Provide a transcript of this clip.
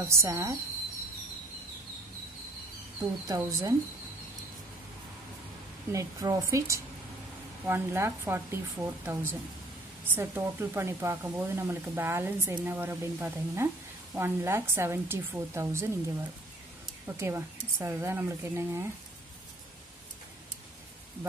Share 2000, net profit 1,44,000. So total பண்ணி பார்க்கும்போது நம்மளுக்கு பேலன்ஸ் என்ன வரும் அப்படின்னு பார்த்தீங்கன்னா 1,74,000 இங்கே வரும். ஓகேவா? ஸோ அதுதான் நம்மளுக்கு என்னங்க?